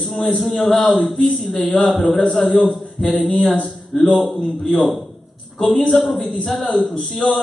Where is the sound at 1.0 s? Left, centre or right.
Left.